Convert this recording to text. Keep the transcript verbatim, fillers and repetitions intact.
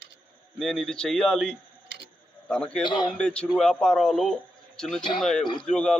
నేను ఇది చెయ్యాలి, తనకేదో ఉండే చిరు వ్యాపారాలు, చిన్న చిన్న ఉద్యోగాలు.